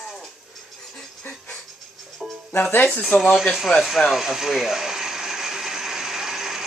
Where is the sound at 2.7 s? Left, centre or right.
Left.